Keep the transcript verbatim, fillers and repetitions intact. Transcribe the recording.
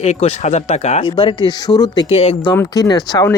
একুশ হাজার টাকা। এই বাড়িটির শুরু থেকে একদম টিনের ছাউনি।